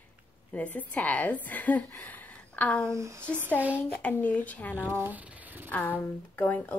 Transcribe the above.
This is Taz. Just starting a new channel, going